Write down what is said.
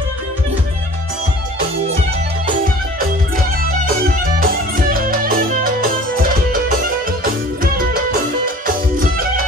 (no speech)